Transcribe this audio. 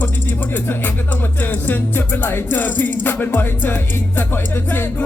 คนดีๆเพราะเดี๋ยวเธอเองก็ต้องมาเจอฉันจะเป็นไหลเธอพิงจะเป็นหมอให้เธออิงจะขอ entertain.